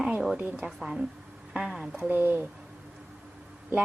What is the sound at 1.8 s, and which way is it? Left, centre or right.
Speech, right.